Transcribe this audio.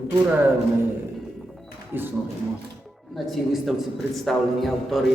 Культура, ми існуємо. На цій виставці представлені автори.